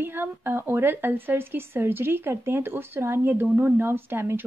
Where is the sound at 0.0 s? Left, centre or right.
Right.